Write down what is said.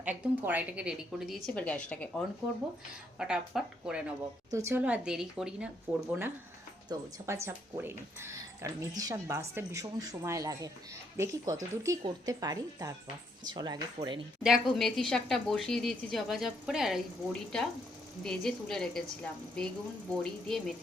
একদম কড়াইটাকে রেডি করে দিয়েছি, এবার গ্যাসটাকে অন করব, ফটাফট করে নেবো। তো চলো আর দেরি করি না, করবো না, তো ঝপাঝপ করে নিই, কারণ মেথি শাক বাছতে ভীষণ সময় লাগে। দেখি কতদূর কি করতে পারি, তারপর চলো আগে করে নিই। দেখো মেথি শাকটা বসিয়ে দিয়েছি ঝপাঝপ করে, আর এই বড়িটা ভেজে তুলে রেখেছিলাম, বেগুন বড়ি দিয়ে মেথি।